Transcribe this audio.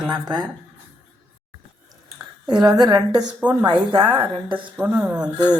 இப்போ இதில் வந்து 2 ஸ்பூன் மைதா, 2 ஸ்பூனு வந்து.